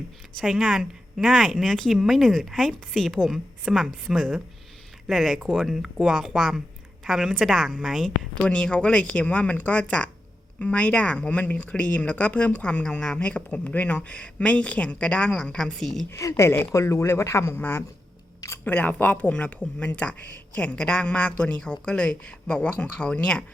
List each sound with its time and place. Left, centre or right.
0.4 s speech: centre
8.4 s speech: centre
16.0 s speech: left
18.3 s a sound: left
18.6 s speech: left